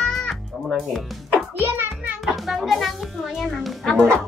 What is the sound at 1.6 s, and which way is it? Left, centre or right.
Music, right.